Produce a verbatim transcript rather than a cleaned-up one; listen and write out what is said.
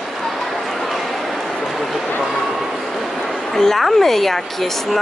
Lamy jakieś, no.